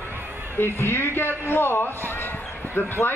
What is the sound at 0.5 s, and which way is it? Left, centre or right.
A man's voice, left.